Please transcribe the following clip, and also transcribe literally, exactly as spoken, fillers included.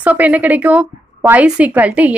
So அப்போ என்ன கிடைக்கும்? Y is equal to.